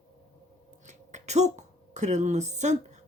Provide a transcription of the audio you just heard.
Çok kırılmışsın.